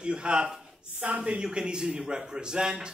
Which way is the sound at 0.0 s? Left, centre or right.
Right.